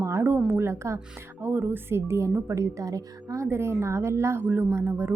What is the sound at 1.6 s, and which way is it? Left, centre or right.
A woman's voice, right.